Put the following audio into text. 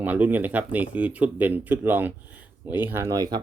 มาลุ้นกันนะครับ นี่คือชุดเด่นชุดรอง หวยฮานอยครับ